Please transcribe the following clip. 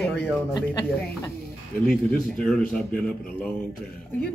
Very own Alethea. Thank you. Alethea, this is the earliest I've been up in a long time. You